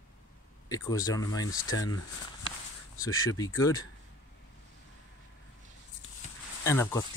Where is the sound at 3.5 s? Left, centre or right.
Centre.